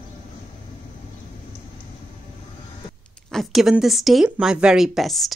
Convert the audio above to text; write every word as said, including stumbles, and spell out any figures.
I've given this day my very best.